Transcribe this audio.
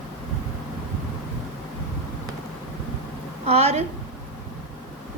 ஆறு.